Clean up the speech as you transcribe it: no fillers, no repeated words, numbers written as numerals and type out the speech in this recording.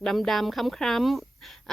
ดำๆคล้ำๆ